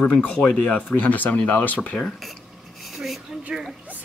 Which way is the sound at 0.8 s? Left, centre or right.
Left.